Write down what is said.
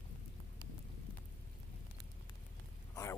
All right.